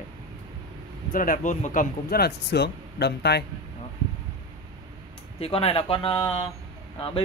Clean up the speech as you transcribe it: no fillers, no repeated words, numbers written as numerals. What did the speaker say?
Rất là đẹp luôn, mà cầm cũng rất là sướng, đầm tay. Đó. Thì con này là con.